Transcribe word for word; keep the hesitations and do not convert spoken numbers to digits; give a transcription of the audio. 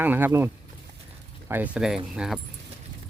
นะครับนู่น ไฟแสดงนะครับ